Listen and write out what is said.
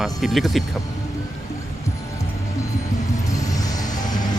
ติดลิขสิทธิ์ครับ